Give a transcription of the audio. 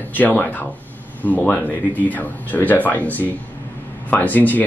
，gel 埋頭，冇乜人理啲 detail，除非真係髮型師，髮型師千祈。